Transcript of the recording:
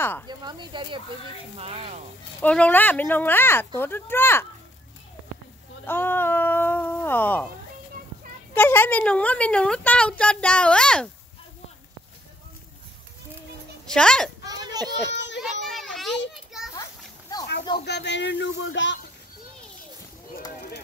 Your mommy and daddy are busy tomorrow. Ồ, rồi nè, mình nông nè, tốt rất rất. Ồ. Cái xe mình nông á, mình nông lúc tao cho đào á. Sợ. I woke up in a new.